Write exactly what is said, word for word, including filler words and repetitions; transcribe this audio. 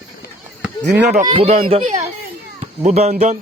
Dinle bak, bu benden. Bu benden.